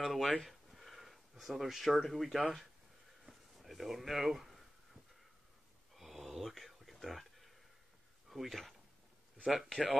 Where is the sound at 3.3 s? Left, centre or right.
Centre.